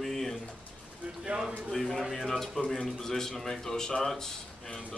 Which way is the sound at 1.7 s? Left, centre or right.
Centre.